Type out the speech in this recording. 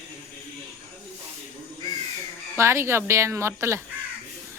வாரிக்கு அப்படியே அந்த மொத்தத்தில்.